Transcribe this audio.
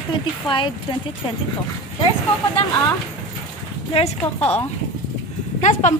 25, 2022. There's Coco dang ah. There's Coco oh. Nas.